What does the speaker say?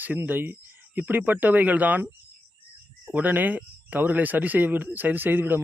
சிந்தை, இப்படிப்பட்டவைகள்தான் உடனே தவறுகளை சரி செய்துவிட.